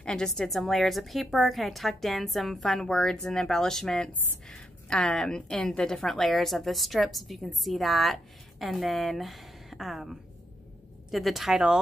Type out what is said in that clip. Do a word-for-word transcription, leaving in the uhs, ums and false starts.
And just did some layers of paper, kind of tucked in some fun words and embellishments um, in the different layers of the strips, if you can see that. And then um, did the title.